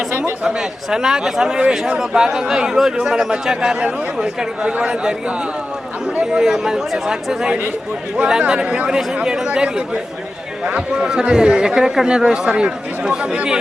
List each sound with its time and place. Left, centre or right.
0.4 s speech: centre
6.4 s speech: centre